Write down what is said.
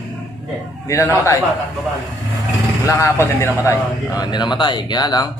Hindi. Hindi na namatay. Baba, baba na. Wala kahapon, hindi namatay. Hindi. Hindi namatay. Kaya lang,